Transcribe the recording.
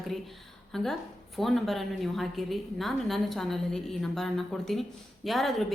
ಹಾಕ್ರಿ. ಹಂಗೆ ಫೋನ್ ನಂಬರನ್ನು ನೀವು ಹಾಕಿರಿ. ನಾನು ನನ್ನ ಚಾನಲಲ್ಲಿ ಈ ನಂಬರನ್ನು ಕೊಡ್ತೀನಿ. ಯಾರಾದರೂ.